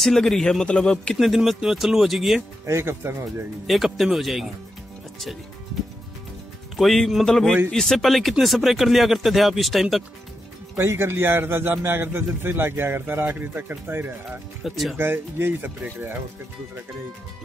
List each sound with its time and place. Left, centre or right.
0.0 s speech: centre
1.1 s speech: centre
2.6 s speech: right
3.6 s speech: centre
6.8 s speech: centre
10.8 s a man's voice: right
14.6 s speech: centre
15.0 s a man's voice: right